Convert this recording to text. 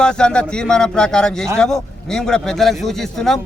అందరు తీర్మానం ప్రకారం చేసినాము. మేము కూడా పెద్దలకు సూచిస్తున్నాం.